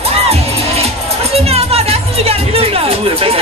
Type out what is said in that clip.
What you know about that's what you gotta do though.